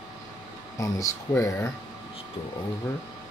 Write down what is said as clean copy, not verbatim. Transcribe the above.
On the square, just go over.